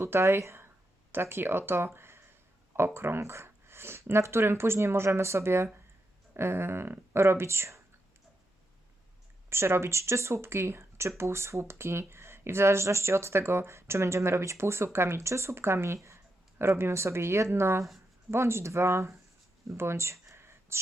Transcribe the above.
Tutaj taki oto okrąg, na którym później możemy sobie przerobić czy słupki, czy półsłupki i w zależności od tego, czy będziemy robić półsłupkami, czy słupkami, robimy sobie jedno, bądź dwa, bądź